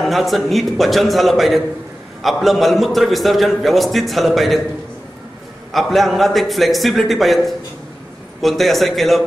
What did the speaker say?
अन्नाचं नीट पचन झालं पाहिजे, आपलं मलमूत्र विसर्जन व्यवस्थित झालं पाहिजे, आपल्या अंगात एक फ्लेक्सिबिलिटी पाहिजे. कोणतंही असं केलं.